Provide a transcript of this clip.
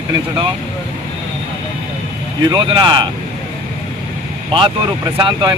ప్రయత్నించడం. ఈ రోజున పాతూరు ప్రశాంతమైన